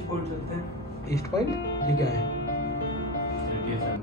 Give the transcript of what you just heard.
Point चलते हैं। East point ये क्या है?